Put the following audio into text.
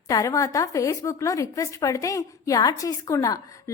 తర్వాత ఫేస్బుక్లో రిక్వెస్ట్ పడితే యాడ్ చేసుకున్నా.